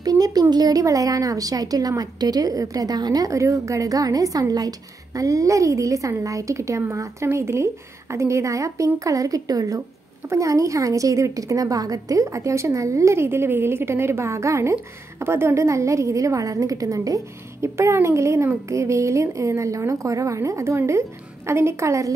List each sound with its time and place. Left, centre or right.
0.0 s a woman's voice: right